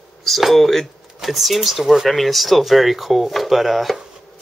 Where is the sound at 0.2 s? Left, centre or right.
Centre.